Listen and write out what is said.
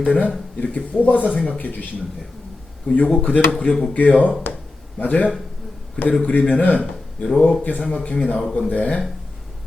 때는 이렇게 뽑아서 생각해 주시면 돼요. 그럼 요거 그대로 그려볼게요. 맞아요? 그대로 그리면은 이렇게 삼각형이 나올 건데.